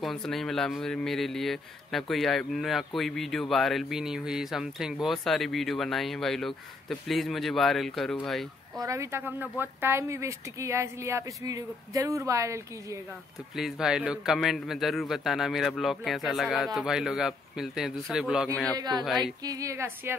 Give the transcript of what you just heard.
Response नहीं मिला मेरे लिए, ना कोई वीडियो वायरल भी नहीं हुई। समथिंग बहुत सारी वीडियो बनाई है भाई लोग, तो प्लीज़ मुझे वायरल करो भाई। और अभी तक हमने बहुत टाइम ही वेस्ट किया है, इसलिए आप इस वीडियो को ज़रूर वायरल कीजिएगा। तो प्लीज़ भाई लोग कमेंट में ज़रूर बताना मेरा ब्लॉग कैसा लगा। तो भाई लोग आप मिलते हैं दूसरे ब्लॉग में आपको भाई। लाइक कीजिएगा, शेयर।